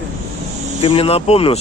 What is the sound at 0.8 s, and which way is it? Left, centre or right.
Speech, left.